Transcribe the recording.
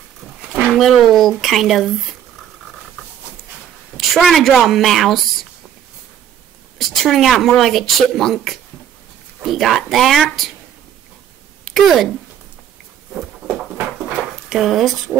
Little kind of trying to draw a mouse. It's turning out more like a chipmunk. You got that? Good. This.